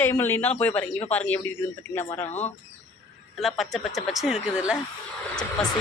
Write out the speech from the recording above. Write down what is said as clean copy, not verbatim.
டைமில் நின்னாலும் போய் பாருங்க. இப்போ பாருங்கள் எப்படி இருக்குதுன்னு பார்த்தீங்களா? மரம் நல்லா பச்சை பச்சை பச்சைன்னு இருக்குதுல்ல, பச்சை பசை.